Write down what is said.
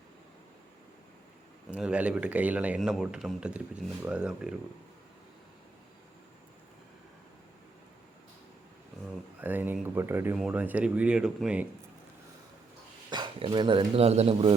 வேலையை போய்ட்டு கையிலலாம் எண்ணெய் போட்டு முட்டை திருப்பி வச்சிருந்தேன் ப்ரோ. அதுதான் அப்படி இருக்கும். அதை நீங்கள் போட்டு ரெடி மூடுவேன். சரி வீடியோ எடுப்போமே, ஏன்னா 2 நாள் தானே ப்ரோ.